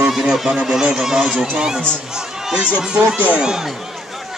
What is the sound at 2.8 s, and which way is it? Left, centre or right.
Speech, centre.